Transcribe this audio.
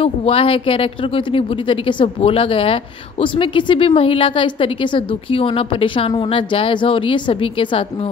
हुआ है, कैरेक्टर को इतनी बुरी तरीके से बोला गया है, उसमें किसी भी महिला का इस तरीके से दुखी होना, परेशान होना जायज़ है और ये सभी के साथ में।